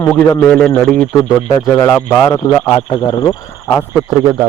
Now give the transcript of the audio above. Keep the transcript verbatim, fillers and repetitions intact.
ಮುಗಿದ ಮೇಲೆ ನಡೆಯಿತು ದೊಡ್ಡ ಜಗಳ, ಭಾರತದ ಆಟಗಾರರು ಆಸ್ಪತ್ರೆಗೆ ದಾಖಲು.